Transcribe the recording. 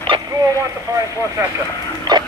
201 to 54 sector.